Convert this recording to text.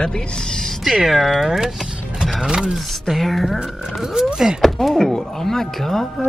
Got these stairs. Those stairs. Oh my God.